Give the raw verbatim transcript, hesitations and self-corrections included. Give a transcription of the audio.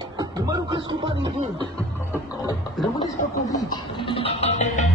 Nu mă aruncați cu bani în vânt. Rămâneți pe covrigi.